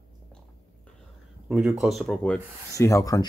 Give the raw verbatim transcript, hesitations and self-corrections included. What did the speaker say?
Let me do a close-up real quick. See how crunchy.